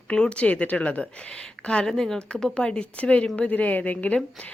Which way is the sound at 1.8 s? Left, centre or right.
Centre.